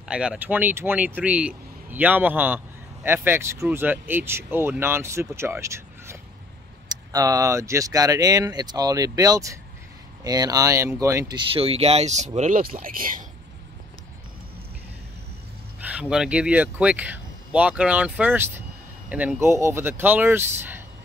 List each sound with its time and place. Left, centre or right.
0.1 s speech: centre; by 13.2 s right
15.8 s speech: centre